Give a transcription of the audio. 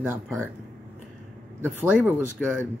That part. The flavor was good.